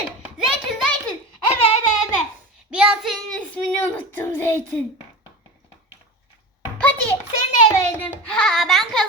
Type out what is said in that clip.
Zeytin, Zeytin. Ebe, ebe, ebe. Bir an senin ismini unuttum Zeytin. Pati, seni de ebeledim. Ha, ben kazandım.